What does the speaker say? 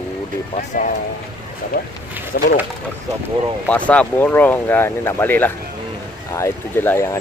Di pasar apa? Pasar Borong. Pasar Borong. Pasar Borong kan. Ini nak balik lah. Itu je lah yang